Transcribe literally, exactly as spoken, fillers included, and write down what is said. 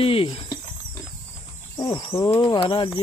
ओहो महाराज।